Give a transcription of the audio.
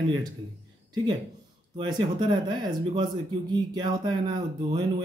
Candidates के लिए, ठीक है। तो ऐसे होता रहता है एज because क्योंकि क्या होता है ना, when.